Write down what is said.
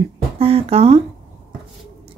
Ta có.